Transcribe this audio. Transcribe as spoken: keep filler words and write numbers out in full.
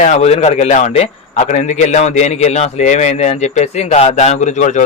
వదిన కాడికి వెళ్ళామండి. అక్కడ ఎందుకు వెళ్ళాము, దేనికి వెళ్ళాము, అసలు ఏమైంది అని చెప్పేసి ఇంకా దాని గురించి కూడా చూద్దాం.